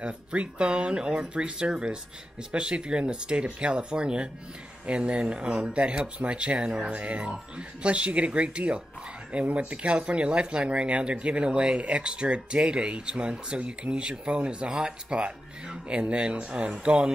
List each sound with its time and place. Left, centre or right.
0.0 s speech: right